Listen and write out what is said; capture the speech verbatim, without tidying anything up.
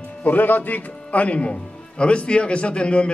Horregatik, animo. Abestiak esaten duen.